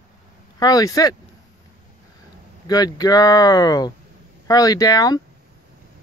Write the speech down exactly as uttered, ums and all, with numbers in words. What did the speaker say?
Harley, sit. Good girl. Harley, down.